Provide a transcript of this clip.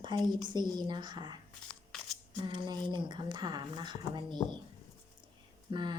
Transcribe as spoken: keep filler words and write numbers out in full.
ไพ่ยิปซีนะคะ มาในหนึ่งคำถามนะคะวันนี้ มา